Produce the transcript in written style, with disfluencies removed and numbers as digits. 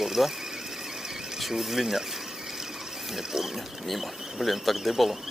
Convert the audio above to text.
Да? Чи удлинять? Не помню. Мимо. Блін, так дибало.